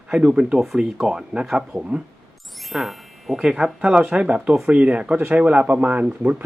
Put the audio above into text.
ให้ดูเป็นตัวฟรีก่อนนะครับผม โอเคครับ ถ้าเราใช้แบบตัวฟรีเนี่ย ก็จะใช้เวลาประมาณสมมติ